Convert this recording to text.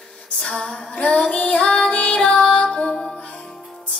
사랑이 아니라고.